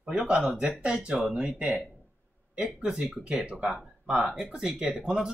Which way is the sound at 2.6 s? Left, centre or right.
Centre.